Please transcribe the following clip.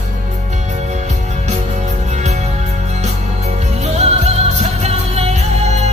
멀어져가네.